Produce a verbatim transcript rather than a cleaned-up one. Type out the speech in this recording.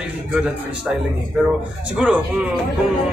Really good at freestyling eh. Pero siguro kung kung.